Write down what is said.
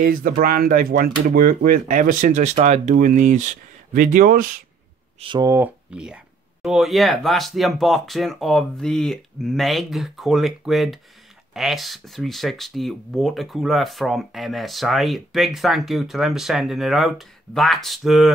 Is the brand I've wanted to work with ever since I started doing these videos. So yeah. So yeah, that's the unboxing of the MEG CoLiquid S360 water cooler from MSI. Big thank you to them for sending it out. That's the